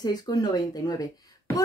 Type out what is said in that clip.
6,99.